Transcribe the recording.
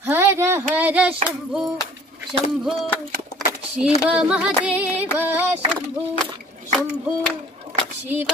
Har Har Shambhu Shambhu Shiv Mahadev Shambhu Shambhu Shiv.